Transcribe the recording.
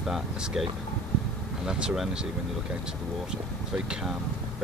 That escape and that serenity when you look out to the water. It's very calm.